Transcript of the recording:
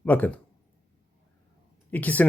Bakın. İkisini.